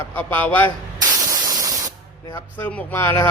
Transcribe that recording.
เอาเป่าไว้ นี่ครับซึมออกมานะครับ